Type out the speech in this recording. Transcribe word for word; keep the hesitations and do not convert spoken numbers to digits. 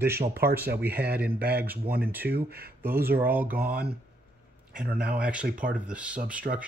Additional parts that we had in bags one and two, those are all gone and are now actually part of the substructure.